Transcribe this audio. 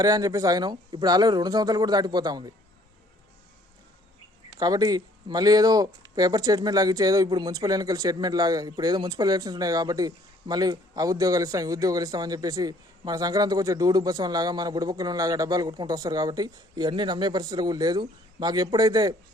అని చెప్పేసి ఆగినాం. ఇప్పుడు ఆల్రెడీ 2 సంవత్సరాలు కూడా దాటిపోతా ఉంది. కాబట్టి మళ్ళీ ఏదో పేపర్ స్టేట్మెంట్ లాగా ఇచ్చి ఏదో ఇప్పుడు మున్సిపల్ ఎన్నికల స్టేట్మెంట్ లాగా ఇప్పుడు ఏదో మున్సిపల్ ఎలక్షన్స్ ఉన్నాయి కాబట్టి మళ్ళీ ఆ ఉద్యోగాలు ఇస్తాం, ఈ ఉద్యోగాలు ఇస్తాం అని చెప్పేసి మన సంక్రాంతికి వచ్చే డూడు బసవం లాగా మన బుడబుక్కలం లాగా డబ్బాలు కొట్టుకుంటూ వస్తారు. కాబట్టి ఇవన్నీ నమ్మే పరిస్థితులు కూడా లేదు. మాకు ఎప్పుడైతే